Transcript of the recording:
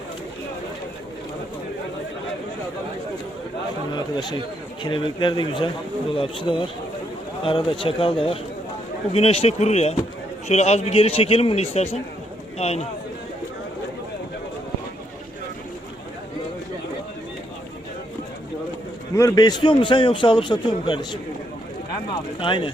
Şöyle arkadaşlar kelebekler de güzel. Dolapçı da var. Arada çakal da var. Bu güneşte kurur ya. Şöyle az bir geri çekelim bunu istersen. Aynen. Bunları besliyor musun sen yoksa alıp satıyor musun kardeşim? Ben mi abi? Aynen.